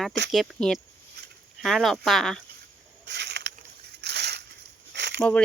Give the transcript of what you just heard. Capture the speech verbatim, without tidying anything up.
แต่เก็บเห็ด หาเลาะป่า บ่